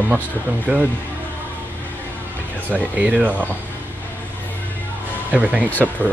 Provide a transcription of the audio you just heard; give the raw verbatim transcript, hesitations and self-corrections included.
It must have been good, because I ate it all. Everything except for